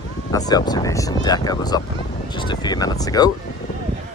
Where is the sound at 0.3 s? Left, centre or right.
Centre.